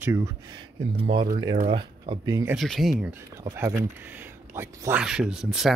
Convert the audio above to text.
To in the modern era of being entertained, of having like flashes and sound.